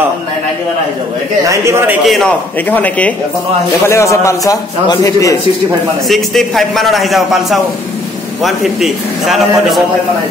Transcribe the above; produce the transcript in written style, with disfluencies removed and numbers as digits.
90 মান আহি যাব। 90 মানত একেই ন? একেখন একেই। এইফালেও আছে পালচাৰ 150। 65 মান। 65 মানত আহি যাব পালচাৰ 150। চাই লওক কণ্ডিশ্যন।